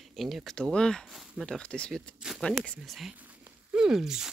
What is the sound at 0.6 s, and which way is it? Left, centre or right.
Speech, centre.